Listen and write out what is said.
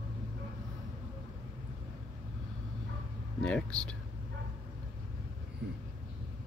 Next.